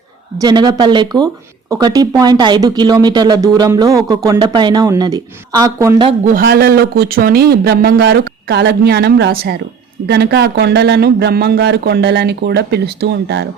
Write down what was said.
జనగపల్లెకు 1.5 కిలోమీటర్ల దూరంలో ఒక కొండపైన ఉన్నది. ఆ కొండ గుహలలో కూర్చొని బ్రహ్మంగారు కాలజ్ఞానం రాశారు గనక ఆ కొండలను బ్రహ్మంగారు కొండలని కూడా పిలుస్తూ ఉంటారు.